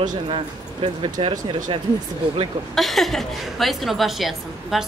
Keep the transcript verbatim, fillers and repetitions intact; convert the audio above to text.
Raspoložena pred večerašnje rešetanje sa publikom? Pa iskreno baš jesam. Baš.